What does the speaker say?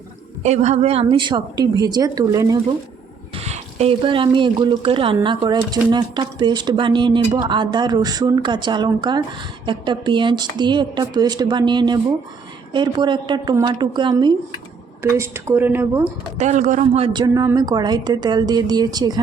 এভাবে আমি সবটি ভেজে তুলে নেব। এবার আমি এগুলোকে রান্না করার জন্য একটা পেস্ট বানিয়ে নেব। আদা, রসুন, কাঁচা লঙ্কা, একটা পেঁয়াজ দিয়ে একটা পেস্ট বানিয়ে নেব। এরপর একটা টমেটোকে আমি পেস্ট করে নেব। তেল গরম হওয়ার জন্য আমি কড়াইতে তেল দিয়ে দিয়েছি। এখানে।